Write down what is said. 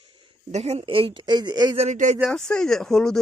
দেখেন এই এই এই জালিটা এই যে আছে, এই যে হলুদ।